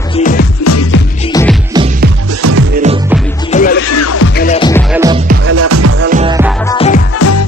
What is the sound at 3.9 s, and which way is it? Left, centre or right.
Music, left.